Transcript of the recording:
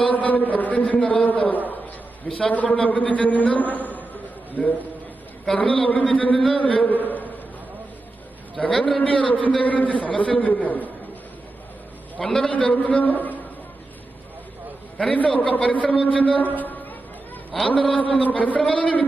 రాజధాని ప్రకటించిన తర్వాత విశాఖపట్నం అభివృద్ధి చెందిందా? లేదు. కర్నూలు అభివృద్ధి చెందిందా? లేదు. జగన్ రెడ్డి గారు వచ్చిన దగ్గర నుంచి సమస్యలు పెరిగినాయి. పండగలు జరుగుతున్నామా? కనీసం ఒక్క పరిశ్రమ వచ్చిందా? ఆంధ్ర రాష్ట్రంలో పరిశ్రమలని.